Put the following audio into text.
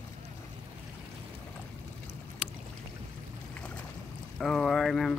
Oh, I remember.